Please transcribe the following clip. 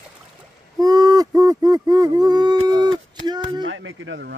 Johnny. You might make another run.